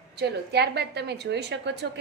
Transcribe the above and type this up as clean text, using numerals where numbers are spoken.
ચલો, ત્યારબાદ તમે જોઈ શકો છો કે